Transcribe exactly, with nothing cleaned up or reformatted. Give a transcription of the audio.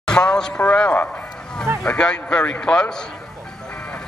Miles per hour. Again, very close.